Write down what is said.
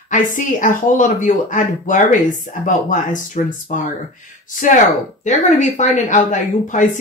I see a whole lot of you had worries about what has transpired. So they're going to be finding out that you Pisces.